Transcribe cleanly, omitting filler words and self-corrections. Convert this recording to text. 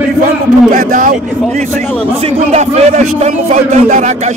E vamos pro pedal. E segunda-feira estamos voltando a Aracaju.